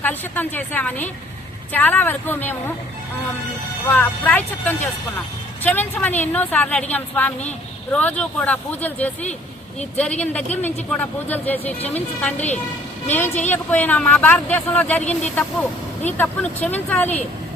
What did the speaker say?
కలుషితం చేశామని చాలా వరకు మేము ప్రాయశ్చిత్తం చేసుకున్నాం. క్షమించమని ఎన్నోసార్లు అడిగాం స్వామిని. రోజు కూడా పూజలు చేసి, ఈ జరిగిన దగ్గర నుంచి కూడా పూజలు చేసి క్షమించు తండ్రి, మేము చేయకపోయినా మా భారతదేశంలో జరిగింది తప్పు, ఈ తప్పును క్షమించాలి.